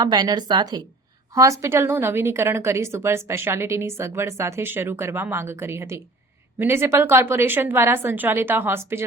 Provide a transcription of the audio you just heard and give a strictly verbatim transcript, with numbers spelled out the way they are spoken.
Banner સાથે હોસ્પિટલનું નવીનીકરણ કરી સુપર સ્પેશિયાલિટીની સગવડ સાથે શરૂ કરવા માંગ કરી હતી. મ્યુનિસિપલ કોર્પોરેશન દ્વારા સંચાલિત આ હોસ્પિટલ.